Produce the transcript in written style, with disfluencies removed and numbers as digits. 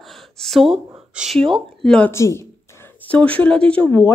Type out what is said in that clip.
Sociology. Sociology जो word.